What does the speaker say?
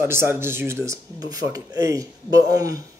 I decided to just use this. But fuck it. Hey, but.